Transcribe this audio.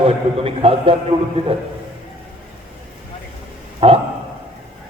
वाटतं, तुम्ही खासदार निवडून दिलं हा?